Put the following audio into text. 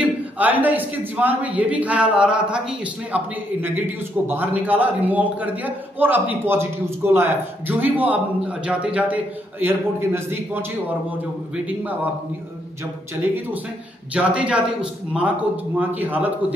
आइंदा इसके दिमाग में ये भी ख्याल आ रहा था कि इसने अपने नेगेटिव्स को बाहर निकाला, रिमूव आउट कर दिया और अपनी पॉजिटिव्स को लाया। जो ही वो अब जाते जाते एयरपोर्ट के नजदीक पहुंची और वो जो वेटिंग में अब जब चलेगी तो उसने जाते जाते उस माँ की हालत को।